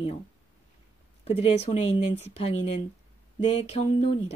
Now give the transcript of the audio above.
그들의 손에 있는 지팡이는 내 경론이라.